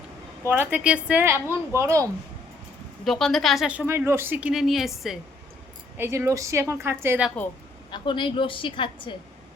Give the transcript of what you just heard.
পড়া থেকে এসছে, এমন গরম, দোকান থেকে আসার সময় লস্যি কিনে নিয়ে এসছে। এই যে লস্যি এখন খাচ্ছে, এই দেখো এখন এই লস্যি খাচ্ছে।